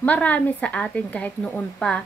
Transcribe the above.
Marami sa atin kahit noon pa.